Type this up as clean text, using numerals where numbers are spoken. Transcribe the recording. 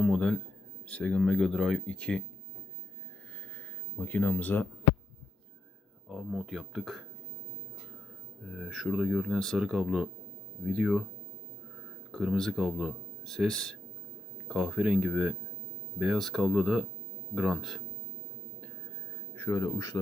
Model Sega Mega Drive 2 makinamıza av mod yaptık. Şurada görünen sarı kablo video, kırmızı kablo ses, kahverengi ve beyaz kablo da ground. Şöyle uçlar.